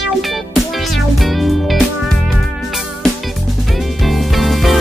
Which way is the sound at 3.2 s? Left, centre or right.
Centre.